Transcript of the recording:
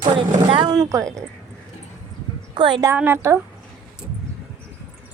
করে দিই, দাও আমি করে দিই। কই দাও না তো।